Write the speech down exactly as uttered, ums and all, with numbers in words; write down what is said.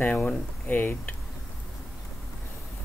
Seven eight.